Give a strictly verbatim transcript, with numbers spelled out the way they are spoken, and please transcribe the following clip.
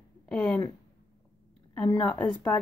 Um, I'm not as bad.